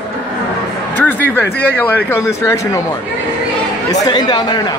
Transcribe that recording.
Drew's defense, he ain't gonna let it come this direction no more. It's staying down there now.